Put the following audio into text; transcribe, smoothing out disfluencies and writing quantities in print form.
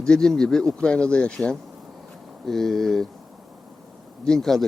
Dediğim gibi Ukrayna'da yaşayan din kardeşlerim.